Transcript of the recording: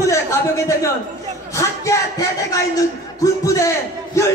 부대 가보게 되면 한 개 대대가 있는 군부대.